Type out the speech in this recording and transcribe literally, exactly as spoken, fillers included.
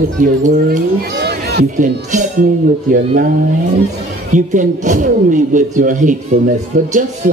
With your words, you can cut me with your lies, you can kill me with your hatefulness, but just